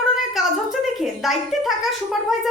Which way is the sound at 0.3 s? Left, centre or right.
Centre.